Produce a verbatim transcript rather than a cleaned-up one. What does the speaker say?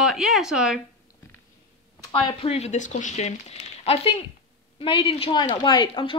But yeah, so I approve of this costume. I think made in China. Wait, I'm trying.